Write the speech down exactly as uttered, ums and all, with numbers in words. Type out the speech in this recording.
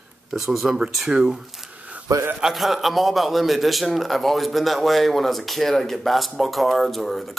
This one's number two. But I kinda, I'm all about limited edition. I've always been that way. When I was a kid, I'd get basketball cards or the